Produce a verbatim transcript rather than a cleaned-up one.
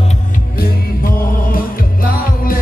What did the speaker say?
Min hnawl ka hlau.